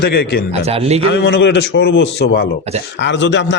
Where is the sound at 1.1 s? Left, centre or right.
Left.